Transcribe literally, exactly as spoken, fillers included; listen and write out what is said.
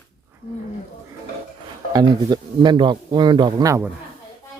อันนี้ก็จะแม่นดอกแม่นดอกบักนาวบ่น่ะ